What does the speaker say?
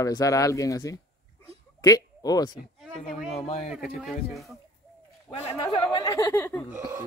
Besar a alguien así. ¿Qué oso? Solo mi mamá en el cachete beso. Huela, no se lo huela.